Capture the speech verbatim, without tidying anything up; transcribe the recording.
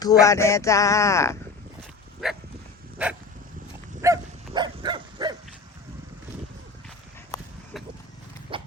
ทั่วแน่จ้า